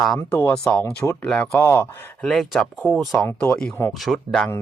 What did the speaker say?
3 ตัว 2 ชุด แล้วก็เลขจับคู่ 2 ตัวอีก 6 ชุดดัง